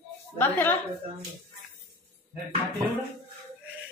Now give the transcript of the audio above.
Batera.